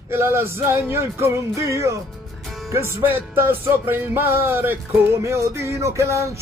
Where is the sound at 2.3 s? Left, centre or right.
Centre.